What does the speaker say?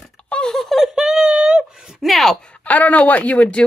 Oh. Now, I don't know what you would do.